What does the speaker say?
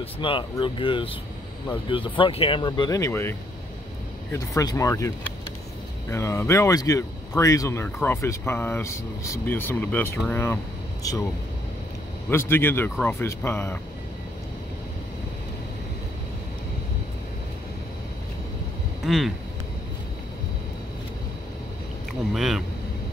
It's not real good. It's not as good as the front camera, but anyway, here at the French Market, and they always get praise on their crawfish pies, being some of the best around. So let's dig into a crawfish pie. Mmm. Oh man.